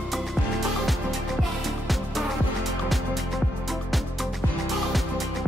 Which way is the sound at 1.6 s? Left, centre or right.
Centre.